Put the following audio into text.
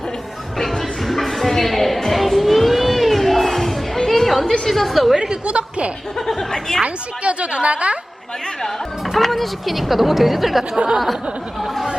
테리 언제 씻었어? 왜 이렇게 꾸덕해? 아니야. 안 씻겨줘 누나가? 아니야. 한 번에 시키니까 너무 돼지들 같잖아.